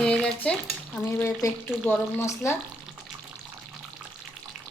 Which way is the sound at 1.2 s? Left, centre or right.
Left.